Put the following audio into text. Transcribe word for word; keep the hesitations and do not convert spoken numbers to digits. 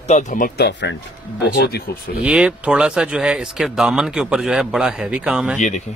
धमकता front, बहुत ही खूबसूरत। ये थोड़ा सा जो है इसके दामन के ऊपर जो है बड़ा हैवी काम है। ये देखें।